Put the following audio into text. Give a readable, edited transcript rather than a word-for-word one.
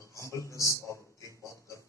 Humbleness और एक बात।